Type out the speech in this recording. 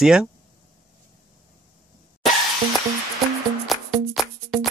See ya.